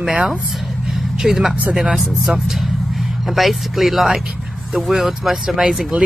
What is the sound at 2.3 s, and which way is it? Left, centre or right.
Speech, centre.